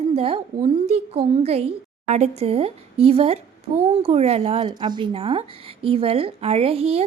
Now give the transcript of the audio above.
உந்தி கொங்கை. அடுத்து இவர் பூங்குழலாள் அப்படின்னா இவள் அழகிய.